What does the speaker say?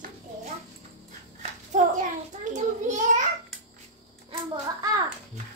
Bữa.